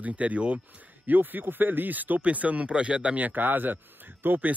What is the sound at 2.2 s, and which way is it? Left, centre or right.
Speech, right.